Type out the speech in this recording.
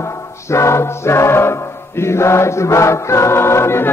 Shout, shout, Elijah Rock coming.